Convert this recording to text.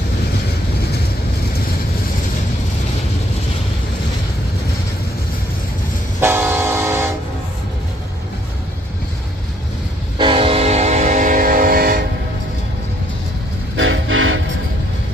(no speech)